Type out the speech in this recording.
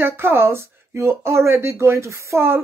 Because you're already going to fall.